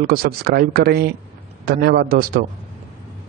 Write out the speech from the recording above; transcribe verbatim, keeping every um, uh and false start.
को सब्सक्राइब करें। धन्यवाद दोस्तों।